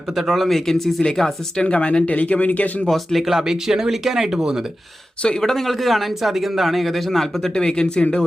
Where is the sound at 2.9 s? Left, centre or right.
Centre.